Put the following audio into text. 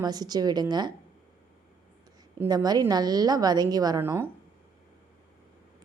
மசிச்சு விடுங்க. இந்த மாதிரி நல்லா வதங்கி வரணும்.